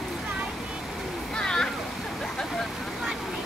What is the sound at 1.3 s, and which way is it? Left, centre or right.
Splash, centre.